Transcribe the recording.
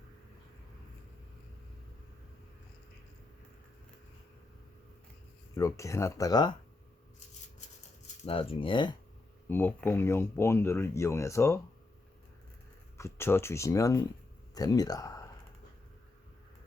이렇게 해놨다가 나중에 목공용 본드를 이용해서 붙여주시면 됩니다.